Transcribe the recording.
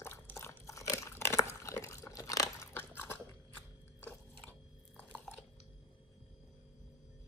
(no speech)